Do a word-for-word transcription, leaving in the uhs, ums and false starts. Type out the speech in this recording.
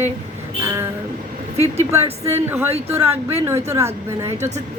Fifty percent হয়তো রাখবে, নয়তো রাখবে না। এটা হচ্ছে।